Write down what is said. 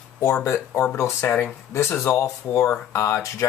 Orbital setting. This is all for trajectory.